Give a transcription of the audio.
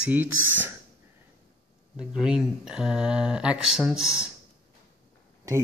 Seats, the green accents, they